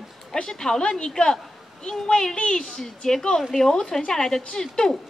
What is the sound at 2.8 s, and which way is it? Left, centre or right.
A woman's voice, centre.